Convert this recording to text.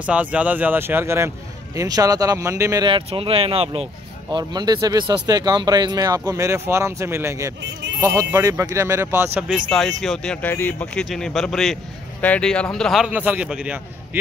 साथ ज़्यादा से ज़्यादा शेयर करें। इंशाअल्लाह ताला मंडी में रेट सुन रहे हैं ना आप लोग, और मंडी से भी सस्ते कम प्राइस में आपको मेरे फार्म से मिलेंगे। बहुत बड़ी बकरियां मेरे पास 26-27 की होती हैं, टैडी, मक्खी चीनी, बर्बरी, टैडी, अल्हम्दुलिल्लाह हर नस्ल की बकरियां।